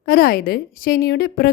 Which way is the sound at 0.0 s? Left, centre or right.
Left.